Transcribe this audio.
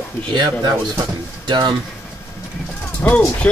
Yep, that was fucking dumb. Oh, shit.